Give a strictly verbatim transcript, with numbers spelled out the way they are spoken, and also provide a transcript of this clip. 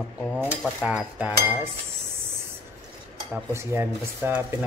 Akong patatas. Tapos yan, basta pinag